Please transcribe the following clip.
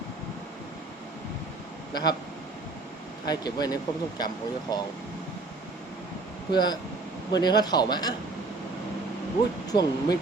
นะครับ ถ่ายเก็บไว้ในความทรงจำของเจ้าของ เพื่อเมื่อนี้เขาเฒ่ามาอะ อุ๊ยช่วงไม่